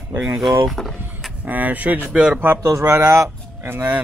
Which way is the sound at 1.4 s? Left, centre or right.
Right.